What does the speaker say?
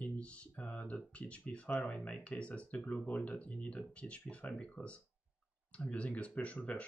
ini.php file, or in my case that's the global.ini.php file because I'm using a special version.